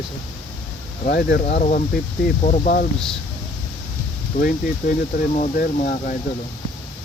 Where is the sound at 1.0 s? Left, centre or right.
Left.